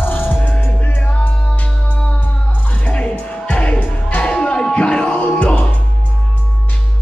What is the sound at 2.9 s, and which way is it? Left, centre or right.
Music, left.